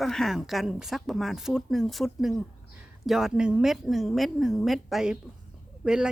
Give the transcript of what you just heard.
ก็ห่างกันสักประมาณฟุตหนึ่งฟุตหนึ่ง หยอด1 เม็ด1 เม็ด1 เม็ดไป เว้นระ